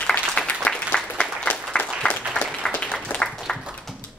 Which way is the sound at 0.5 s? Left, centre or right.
Centre.